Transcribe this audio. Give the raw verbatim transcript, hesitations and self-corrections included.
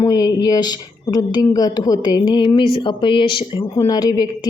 यश वृद्धिंगत होते. नेहमीच अपयशी होणारी व्यक्ती.